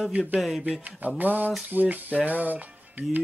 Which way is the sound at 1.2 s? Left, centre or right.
Right.